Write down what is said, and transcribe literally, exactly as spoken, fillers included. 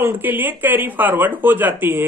के लिए carry forward हो जाती है।